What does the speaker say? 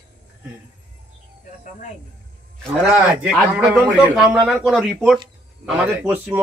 আজ পর্যন্ত কামড়ানোর কোনো রিপোর্ট আমাদের পশ্চিমবঙ্গ।